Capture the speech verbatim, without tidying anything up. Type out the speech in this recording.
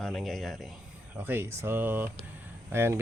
Nangyayari. Okay, so ayan.